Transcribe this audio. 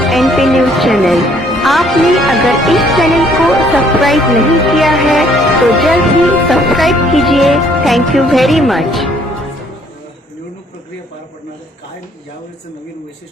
NP news channel. आपने अगर इस चैनल को सब्सक्राइब नहीं किया है तो जल्द ही सब्सक्राइब कीजिए। Thank you very much. निवडणूक प्रक्रिया पार पडणार आहे. काय यावेळेचं नवीन वैशिष्ट्य?